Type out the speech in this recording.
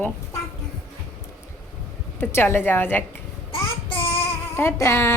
তো চলো যাওয়া যাক। টাটা।